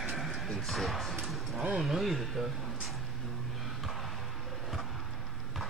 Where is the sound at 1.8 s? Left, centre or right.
Centre.